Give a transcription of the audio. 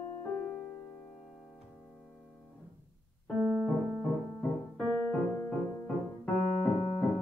(no speech)